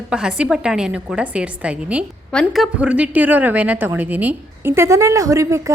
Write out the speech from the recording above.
ಸ್ವಲ್ಪ ಹಸಿ ಬಟಾಣಿಯನ್ನು ಕೂಡ ಸೇರಿಸ್ತಾ ಇದ್ದೀನಿ. 1 ಕಪ್ ಹುರಿದಿಟ್ಟಿರೋ ರವೆನ ತಗೊಂಡಿದ್ದೀನಿ. ಇಂಥದನ್ನೆಲ್ಲ ಹುರಿಬೇಕಾದ್ರೆ.